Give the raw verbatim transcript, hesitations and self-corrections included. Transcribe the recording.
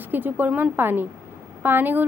কিছু পরিমাণ পানি। পানিগুলো।